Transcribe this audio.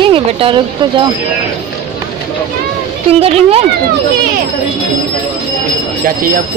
बेटा रुक तो जाओ। फिंगर रिंग है? क्या चाहिए आपको?